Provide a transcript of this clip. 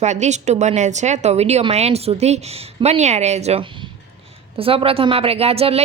સ્વાદિષ્ટ બને છે. તો વિડીયોમાં એન્ડ સુધી બન્યા રહેજો. તો સૌપ્રથમ આપણે ગાજર લઈ.